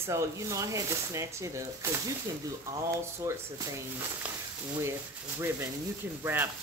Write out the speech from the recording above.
So, you know, I had to snatch it up because you can do all sorts of things with ribbon. You can wrap